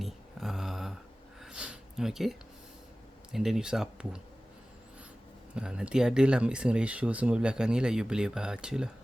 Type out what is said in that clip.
Ni. Okay. And then you sapu. Nanti adalah mixing ratio semua belakang ni lah, you boleh baca lah.